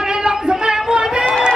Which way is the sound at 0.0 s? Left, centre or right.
Centre.